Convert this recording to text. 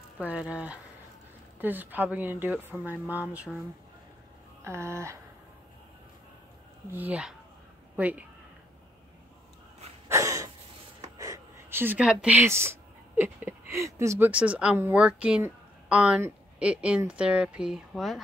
But this is probably going to do it for my mom's room. Yeah. Wait. She's got this. This book says, I'm working on it in therapy. What?